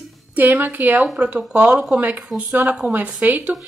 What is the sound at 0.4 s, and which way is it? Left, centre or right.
Speech, right.